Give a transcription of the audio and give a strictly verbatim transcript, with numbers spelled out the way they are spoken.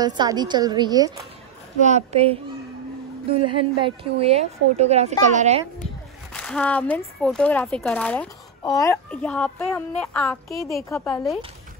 शादी चल रही है, वहाँ पे दुल्हन बैठी हुई है, फोटोग्राफी करा रहा है। हाँ, मीन्स फोटोग्राफी करा रहा है। और यहाँ पे हमने आके देखा पहले।